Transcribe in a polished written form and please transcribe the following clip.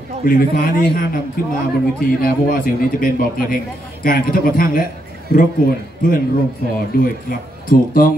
บุหรี่ไฟฟ้านี่ห้ามนำขึ้นมาบนเวทีนะเพราะว่าสิ่งนี้จะเป็นบ่อกเกิดแห่งการกระทบกระทั่งและรบกวนเพื่อนร่วมฟลอร์ด้วยครับ ถูกต้อง